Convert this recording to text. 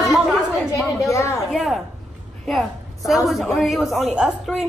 Mama, Yeah. Yeah. So it was only us three.